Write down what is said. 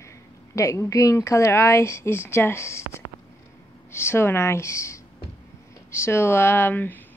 That green color eyes is just so nice. So.